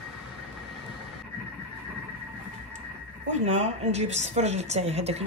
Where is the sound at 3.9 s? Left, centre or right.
Centre.